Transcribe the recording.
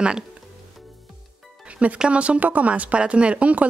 Mezclamos un poco más para tener un color.